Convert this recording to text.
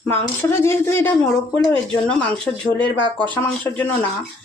মাংসটা যেহেতু এটা মোরগ পোলাওয়ের জন্য, মাংসের ঝোলের বা কষা মাংসের জন্য না।